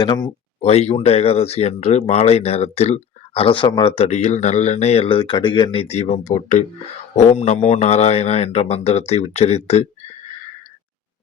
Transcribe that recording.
தினம் வைகுண்ட ஏகாதசி அன்று மாலை நேரத்தில் அரச மரத்தடியில் நல்லெண்ணெய் அல்லது கடுகு எண்ணெய் தீபம் போட்டு ஓம் நமோ நாராயணா என்ற மந்திரத்தை உச்சரித்து.